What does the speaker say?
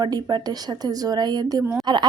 Body পার্টের সাথে জোড়াইয়ে দিব। আর।